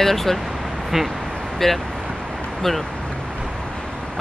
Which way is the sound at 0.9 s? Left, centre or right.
Centre.